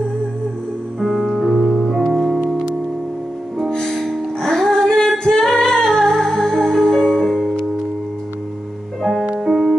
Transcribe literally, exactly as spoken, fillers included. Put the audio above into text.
あなた。